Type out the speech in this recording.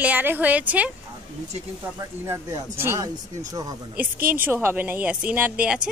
লেয়ারে হয়েছে। আর নিচে কিন্তু আপনার ইনার দেয়া আছে, হ্যাঁ, স্ক্রিন শো হবে না। স্ক্রিন শো হবে না, ইয়েস, ইনার দেয়া আছে।